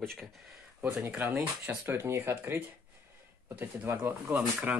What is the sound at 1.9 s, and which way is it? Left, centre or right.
Speech, right.